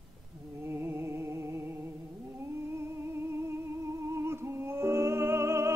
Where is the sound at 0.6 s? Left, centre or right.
Right.